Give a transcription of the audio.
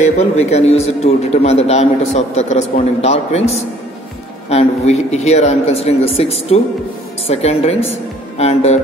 Table, we can use it to determine the diameters of the corresponding dark rings, and here I am considering the 6 to second rings and